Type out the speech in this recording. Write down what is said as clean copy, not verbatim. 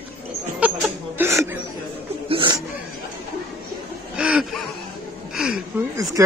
इसके।